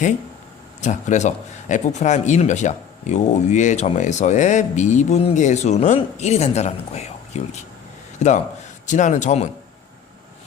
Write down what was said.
오케이? 자, 그래서 f'2는 몇이야? 요 위의 점에서의 미분계수는 1이 된다라는 거예요. 기울기. 그 다음 지나는 점은?